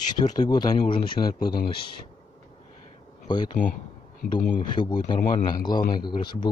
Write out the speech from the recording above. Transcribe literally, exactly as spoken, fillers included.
Четвертый год они уже начинают плодоносить. Поэтому, думаю, все будет нормально. Главное, как говорится, был.